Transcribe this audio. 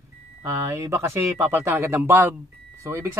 Iba kasi papalitan agad ng bulb. So ibig